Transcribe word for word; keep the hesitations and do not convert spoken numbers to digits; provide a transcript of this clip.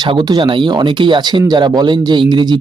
স্বাগত জানাই। অনেকেই আছেন যারা বলেন যে ইংরেজি।